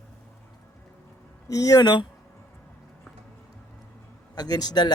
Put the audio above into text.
Iyon, no? Against the